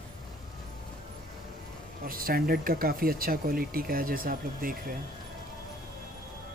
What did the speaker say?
और स्टैंडर्ड का काफ़ी अच्छा क्वालिटी का है, जैसा आप लोग देख रहे हैं।